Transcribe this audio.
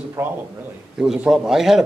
A problem, really. It was a problem. I had a